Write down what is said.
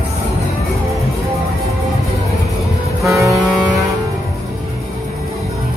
(no speech)